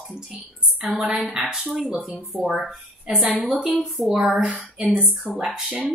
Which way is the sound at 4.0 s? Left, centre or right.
Centre.